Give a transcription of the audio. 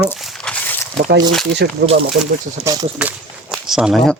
Baka yung t-shirt bro ba makonvert sa sapatos bro. Sana nga.